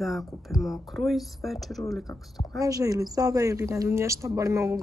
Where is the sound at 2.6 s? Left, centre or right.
Centre.